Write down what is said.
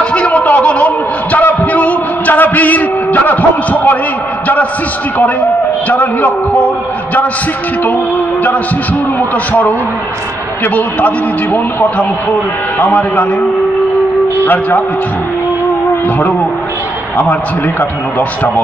পাখির মতো অগণন, যারা ভীরু, যারা বীর, যারা ধ্বংস করে, যারা সৃষ্টি করে, যারা নিরক্ষর, যারা শিক্ষিত, যারা শিশুর মতো সরল, কেবল তাদেরই জীবন কথা মুখর আমার গানে। আর যা কিছু ধরো আমার ছেলে কাটানো 10টা।